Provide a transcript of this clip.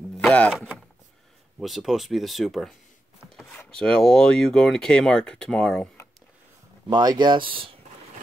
That was supposed to be the super. So all you going to Kmart tomorrow. My guess,